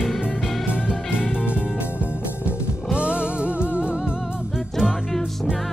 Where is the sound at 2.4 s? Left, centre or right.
Right.